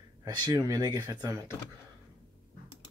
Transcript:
השיר מנגף יצא מתוק.